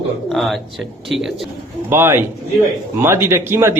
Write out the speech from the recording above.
আচ্ছা ঠিক আছে ভাই। জি ভাই। মাদিটা কি মাদি?